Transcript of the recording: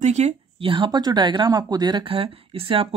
देखिए यहाँ पर जो डायग्राम आपको दे रखा है, इससे आपको